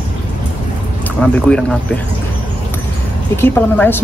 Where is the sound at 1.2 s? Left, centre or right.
Centre.